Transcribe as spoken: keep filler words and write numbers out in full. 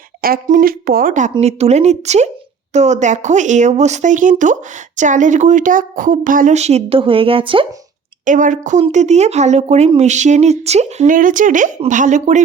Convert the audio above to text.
এক মিনিট পর ঢাকনি তুলে নিচ্ছি। তো দেখো, এই অবস্থায় কিন্তু চালের গুঁড়িটা খুব ভালো সিদ্ধ হয়ে গেছে। এবার খুন্তি দিয়ে ভালো করে মিশিয়ে নিচ্ছি, নেড়ে চেড়ে ভালো করে।